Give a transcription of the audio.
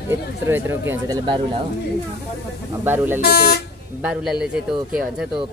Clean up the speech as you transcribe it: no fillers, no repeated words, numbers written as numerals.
यत्रो यत्रो के भन्छ त्यसलाई बारुला हो। बारुलाले चाहिँ त्यो के भन्छ त्यो।